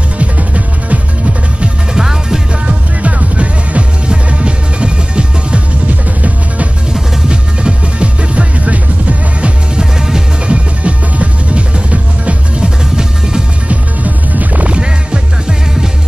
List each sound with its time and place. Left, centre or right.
0.2 s music: right
2.0 s music: centre
2.6 s music: right
6.9 s music: right
9.8 s music: centre
10.4 s music: right
12.6 s music: centre
13.7 s music: right